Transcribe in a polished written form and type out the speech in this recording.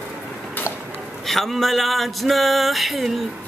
حمل عجناح.